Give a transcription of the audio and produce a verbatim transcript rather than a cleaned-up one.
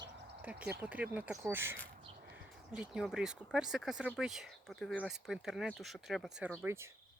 Таке потрібно також літню обрізку персика зробити. Подивилась по інтернету, що треба це робити.